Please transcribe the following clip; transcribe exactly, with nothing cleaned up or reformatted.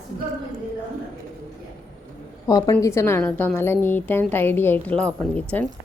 Open kitchen ആണ് കേട്ടോ. നല്ല neat and tidy ആയിട്ടുള്ള ഓപ്പൺ കിച്ചൺ.